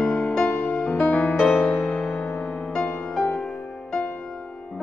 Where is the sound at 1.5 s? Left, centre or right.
Centre.